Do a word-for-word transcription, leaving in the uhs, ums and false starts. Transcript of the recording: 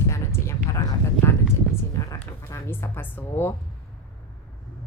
ตานันจะยังพรังอรัตตานันจะติสินะรักขังพรามิสัพพโส